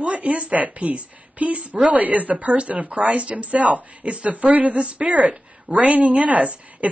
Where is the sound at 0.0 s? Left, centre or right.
Right.